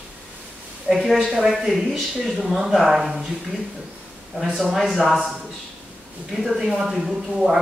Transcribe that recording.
É que as características do Manda Agni de Pitta, elas são mais ácidas. O Pitta tem um atributo